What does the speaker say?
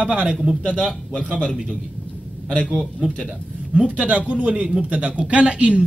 Haray ko mubtada wal khabar mi jogii. Haray ko mubtada. Mubtada ko ɗum woni mubtada? Ko kala innde.